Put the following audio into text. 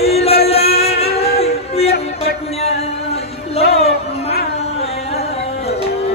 លើពីងបញ្ញាលោកម៉ែ។